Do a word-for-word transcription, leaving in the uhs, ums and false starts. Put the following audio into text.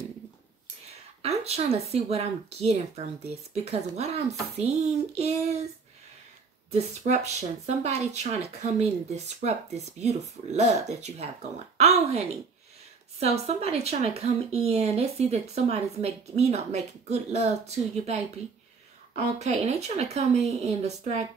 I'm trying to see what I'm getting from this, because what I'm seeing is disruption. Somebody trying to come in and disrupt this beautiful love that you have going on, honey. So somebody trying to come in, they see that somebody's making, you know, making good love to you, baby. Okay, and they trying to come in and distract.